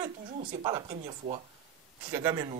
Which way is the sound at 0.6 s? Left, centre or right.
Centre.